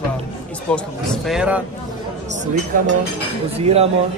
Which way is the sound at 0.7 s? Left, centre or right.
Centre.